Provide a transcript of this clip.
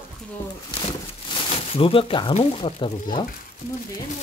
그거 로비밖에 안 온 것 같다, 로비야. 뭔데?